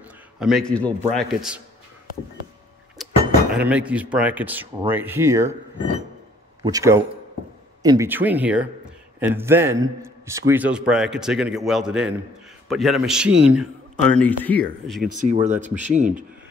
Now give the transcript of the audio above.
I make these little brackets. I had to make these brackets right here, which go in between here, and then you squeeze those brackets, they're going to get welded in. But you had a machine underneath here, as you can see where that's machined.